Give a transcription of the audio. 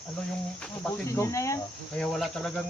Ano yung kapatid ko. Ubusin niyo na yan. Kaya wala talagang